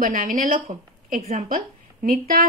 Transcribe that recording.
બનાવીને લખો. એક્ઝામ્પલ, નીતા.